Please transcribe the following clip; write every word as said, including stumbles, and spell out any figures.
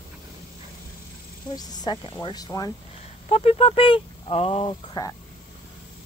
Where's the second worst one? Puppy, puppy! Oh, crap.